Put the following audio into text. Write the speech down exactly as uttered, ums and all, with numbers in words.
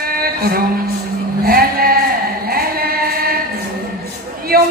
Turum, lele, lele, turum. Yong.